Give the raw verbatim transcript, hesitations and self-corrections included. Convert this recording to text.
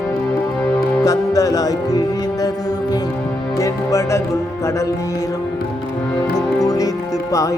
கந்தலாய் கிழிந்ததுவே தென்படகுள் கடல் நீரும் முக்குளித்து பாய்.